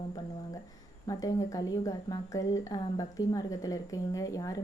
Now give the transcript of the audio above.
பண்ணுவாங்க. மற்றவங்க கலியுக ஆத்மாக்கள், பக்தி மார்க்கத்தில் இருக்கவங்க யாரும்.